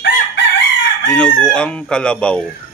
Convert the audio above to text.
Dinuguang kalabaw.